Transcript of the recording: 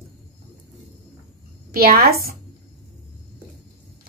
प्याज।